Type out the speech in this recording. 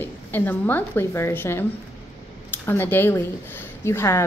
In the monthly version, on the daily, you have